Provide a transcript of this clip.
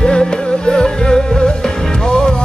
Yeah. All right.